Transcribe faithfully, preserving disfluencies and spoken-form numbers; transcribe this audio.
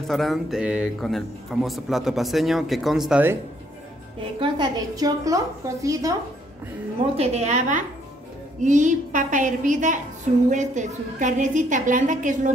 Restaurante eh, con el famoso plato paceño que consta de... Eh, consta de choclo cocido, mote de haba y papa hervida, su, este, su carnecita blanda, que es lo